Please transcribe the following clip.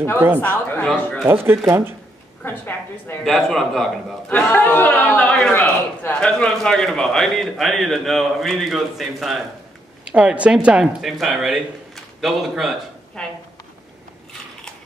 That was a solid crunch. That was good crunch. Crunch factor's there. That's what I'm talking about. That's what I'm talking about. That's what I'm talking about. I need to know. We need to go at the same time. All right, same time. Same time, ready? Double the crunch. Okay.